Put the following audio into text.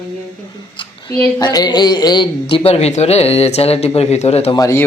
কিন্তু পেঁয়াজ এই এই এই ডিব্বার ভিতরে, এই চালের ডিব্বার ভিতরে তোমার।